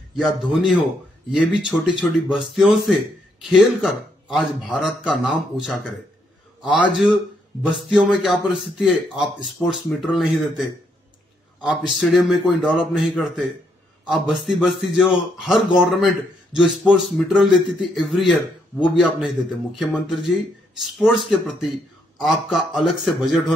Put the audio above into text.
या धोनी हो, ये भी छोटी छोटी बस्तियों से खेल कर आज भारत का नाम ऊंचा करे। आज बस्तियों में क्या परिस्थिति है, आप स्पोर्ट्स मटेरियल नहीं देते, आप स्टेडियम में कोई डेवलप नहीं करते, आप बस्ती बस्ती जो हर गवर्नमेंट जो स्पोर्ट्स मटेरियल देती थी एवरी ईयर, वो भी आप नहीं देते। मुख्यमंत्री जी, स्पोर्ट्स के प्रति आपका अलग से बजट।